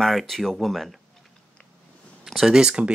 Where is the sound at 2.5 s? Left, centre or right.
Centre.